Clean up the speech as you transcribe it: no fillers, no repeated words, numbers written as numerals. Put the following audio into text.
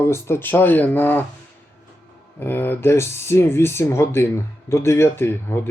Вистачає на десь 7-8 годин, до 9 годин.